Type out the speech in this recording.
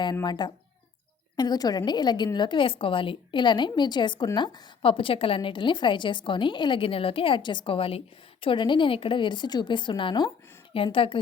అన్నమాట. ఇదిగో చూడండి, ఇలా గిన్నెలోకి వేసుకోవాలి. ఇలానే మీరు చేసుకున్న పప్పు చెక్కలన్నిటిని ఫ్రై చేసుకొని ఇలా గిన్నెలోకి యాడ్ చేసుకోవాలి. చూడండి, నేను ఇక్కడ విరిసి చూపిస్తున్నాను ఎంత.